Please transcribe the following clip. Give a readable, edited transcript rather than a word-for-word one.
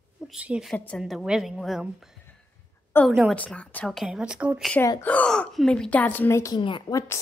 Let's see if it's in the living room. Oh, no, it's not. Okay, let's go check. Maybe Dad's making it. Let's